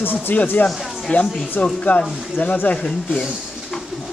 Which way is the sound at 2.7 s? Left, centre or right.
Left.